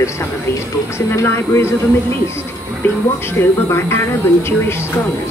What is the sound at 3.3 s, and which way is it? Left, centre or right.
Speech, left.